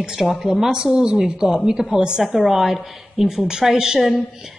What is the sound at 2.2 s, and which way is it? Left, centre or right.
A woman's voice, centre.